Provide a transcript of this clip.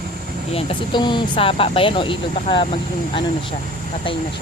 Ayan. Tapos itong sapa ba yan o ilog, baka maging ano na siya, patay na siya.